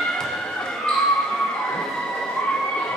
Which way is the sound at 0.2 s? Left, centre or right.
Centre.